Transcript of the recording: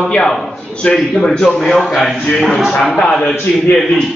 掉了，所以你根本就没有感觉有强大的静电力。